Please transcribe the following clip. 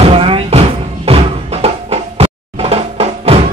Why?